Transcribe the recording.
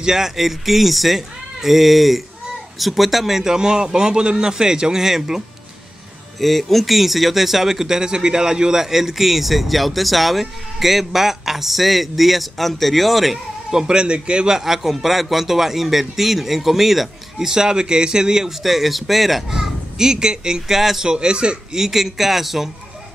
Ya el 15, supuestamente vamos a poner una fecha, un ejemplo. Un 15, ya usted sabe que usted recibirá la ayuda el 15, ya usted sabe qué va a hacer días anteriores. Comprende qué va a comprar, cuánto va a invertir en comida. Y sabe que ese día usted espera. Y que en caso.